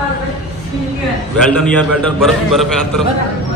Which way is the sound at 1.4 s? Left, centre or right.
Centre.